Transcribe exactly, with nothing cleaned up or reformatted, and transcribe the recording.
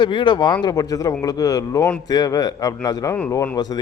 இந்த வீடை வாங்குற பட்சத்தில் உங்களுக்கு லோன் தேவை அப்படின்னாச்சுன்னா லோன் வசதி.